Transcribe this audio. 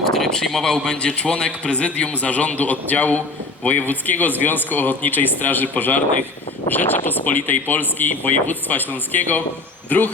Który przyjmował będzie członek Prezydium Zarządu Oddziału Wojewódzkiego Związku Ochotniczej Straży Pożarnych Rzeczypospolitej Polskiej Województwa Śląskiego, druh.